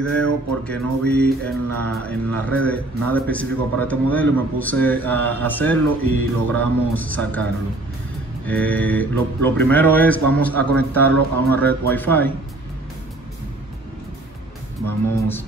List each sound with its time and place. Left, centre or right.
0.0 s speech: centre
8.5 s speech: centre
14.9 s speech: centre